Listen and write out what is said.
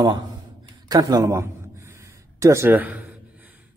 吗？看出来了吗？这是。